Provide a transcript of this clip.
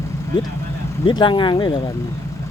บิดบิดลางงางเลยเหรอบัดนี้